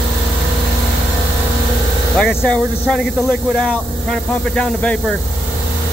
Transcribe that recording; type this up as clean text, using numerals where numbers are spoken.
Like I said, we're just trying to get the liquid out, trying to pump it down to vapor.